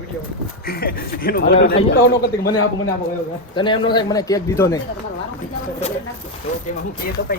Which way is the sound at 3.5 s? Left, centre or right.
Centre.